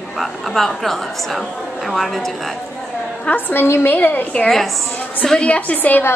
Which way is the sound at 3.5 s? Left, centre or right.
Left.